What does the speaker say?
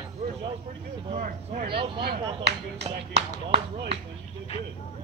George, that was pretty good, bro. Sorry, that was my fault on good second. That was right, and you did good.